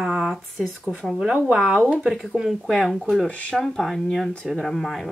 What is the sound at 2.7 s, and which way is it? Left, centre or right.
Speech, centre.